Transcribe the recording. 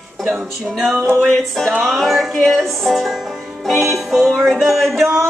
Don't you know it's darkest before the dawn?